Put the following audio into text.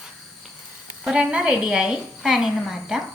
ഒരെണ്ണം റെഡിയായി. പാനിൽ നിന്ന് മാറ്റാം.